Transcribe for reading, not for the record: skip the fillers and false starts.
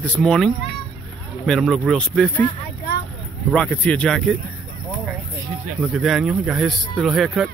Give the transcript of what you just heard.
This morning, made him look real spiffy. Rocketeer jacket. Look at Daniel, he got his little haircut.